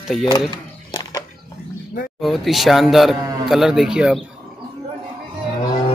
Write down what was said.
तैयार है। बहुत ही शानदार कलर देखिए आप।